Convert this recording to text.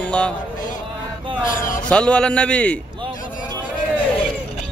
Allah. Sallu ala Nabi.